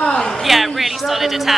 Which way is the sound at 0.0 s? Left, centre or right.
Left.